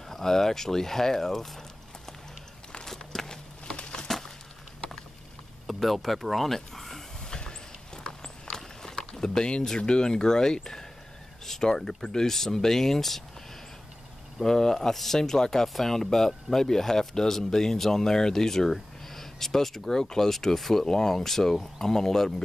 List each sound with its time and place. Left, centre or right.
0.1 s speech: centre
2.8 s a sound: centre; by 4.1 s left
5.7 s speech: centre
7.2 s horse: centre
11.4 s speech: centre
14.4 s speech: centre